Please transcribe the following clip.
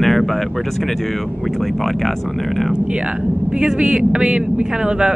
There, but we're just gonna do weekly podcasts on there now. Yeah, because we kind of live out